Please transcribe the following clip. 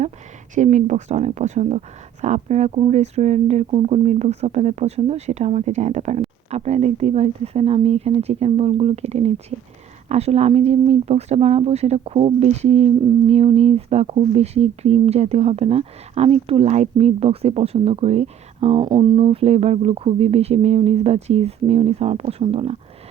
সেই মিট বক্সটা অনেক পছন্দ। সো আপনারা কোন রেস্টুরেন্টের কোন কোন মিট বক্স আপনাদের পছন্দ সেটা আমাকে জানাতে পারেন। আপনারা দেখতেই পাইতেছেন আমি এখানে চিকেন বলগুলো কেটে নিচ্ছি। আসলে আমি যে মিট বক্সটা বানাবো সেটা খুব বেশি মেয়োনিজ বা খুব বেশি ক্রিম জাতীয় হবে না। আমি একটু লাইট মিট বক্সই পছন্দ করি। অন্য ফ্লেভারগুলো খুবই বেশি মেয়োনিজ বা চিজ মেয়োনিজ আমার পছন্দ না।